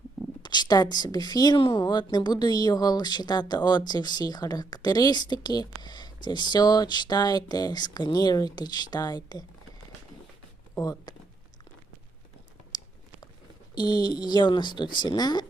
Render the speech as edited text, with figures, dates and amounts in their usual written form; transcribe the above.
Читайте собі фірму, от не буду її голос читати. От це всі характеристики. Це все читайте, сканіруйте, читайте. От. І є у нас тут ціна.